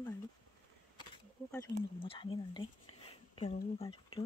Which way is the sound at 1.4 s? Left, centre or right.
Centre.